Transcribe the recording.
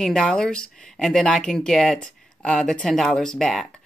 $15, and then I can get the $10 back.